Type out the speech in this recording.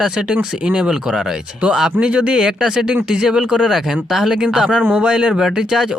Settings enable করা রয়েছে। তো আপনি যদি একটা সেটিং ডিসেবল করে রাখেন তাহলে কিন্তু আপনার মোবাইলের ব্যাটারি চার্জ।